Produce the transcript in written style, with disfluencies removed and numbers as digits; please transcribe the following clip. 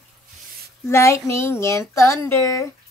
Lightning and thunder.